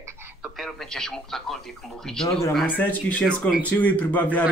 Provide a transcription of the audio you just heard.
Dopiero będziesz mógł cokolwiek mówić. Dobra, maseczki się skończyły, próba wiary.